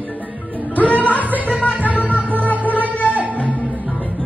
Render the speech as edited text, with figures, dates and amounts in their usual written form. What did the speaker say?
Tureba sigi ma kanu ma kɔrɔ ye.